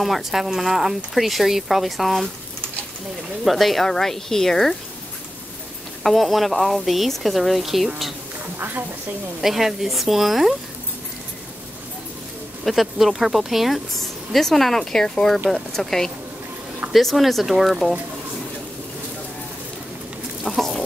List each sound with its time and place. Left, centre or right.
0.0 s speech: centre
3.4 s speech: centre
6.0 s speech: centre
8.5 s a woman's voice: right
9.4 s speech: centre
12.6 s speech: centre
20.4 s speech: centre